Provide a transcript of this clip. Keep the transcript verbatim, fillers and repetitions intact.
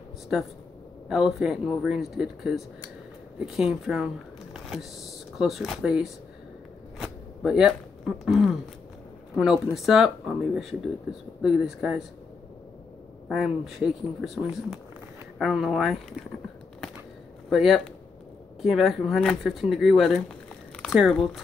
stuffed elephant and Wolverines did, because it came from this closer place. But yep. I'm gonna open this up. Oh, maybe I should do it this way. Look at this, guys. I'm shaking for some reason. I don't know why. But yep. Came back from hundred fifteen degree weather. Terrible.